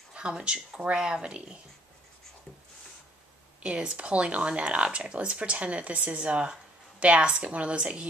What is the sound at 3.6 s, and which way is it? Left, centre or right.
Speech, right.